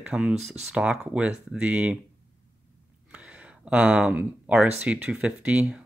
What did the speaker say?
It comes stock with the RSC 250.